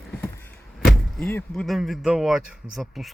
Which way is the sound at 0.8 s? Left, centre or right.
Centre.